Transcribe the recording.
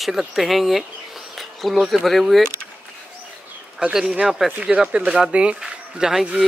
अच्छे लगते हैं ये फूलों से भरे हुए। अगर इन्हें आप ऐसी जगह पे लगा दें जहाँ ये।